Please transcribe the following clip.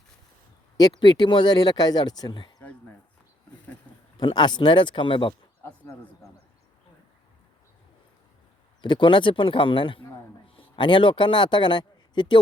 एक पेटी मोजायला हिला काहीच अडचण नाही. काहीच नाही. पण असणाऱ्याच काम आहे बाप. असणारच काम. ते कोणाचं पण काम नाही ना. नाही नाही. आणि ह्या लोकांना आता का नाही ते.